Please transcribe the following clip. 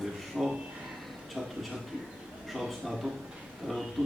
সব ছাত্রছাত্রী, সব স্নাতক, তারা অত্যন্ত।